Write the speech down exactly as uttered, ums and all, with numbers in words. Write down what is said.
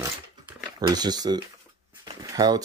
Or it's just a how